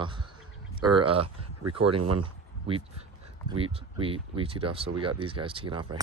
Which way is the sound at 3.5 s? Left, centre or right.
Centre.